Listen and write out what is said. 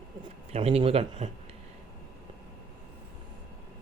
พยายามให้นิ่งไว้ก่อนนะ